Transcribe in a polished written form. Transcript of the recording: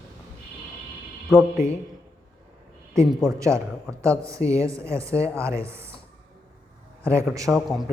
প্লটটি 3 পর 4, অর্থাৎ CS SA RS record সহ কমপ্লিট।